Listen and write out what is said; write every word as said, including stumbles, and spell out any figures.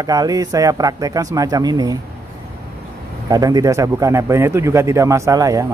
Kali saya praktekkan semacam ini. Kadang tidak saya buka nepelnya, itu juga tidak masalah ya.